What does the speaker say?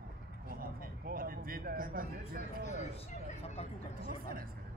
後半ね。後半絶対絶対サッカー協会飛ばすじゃないですかね。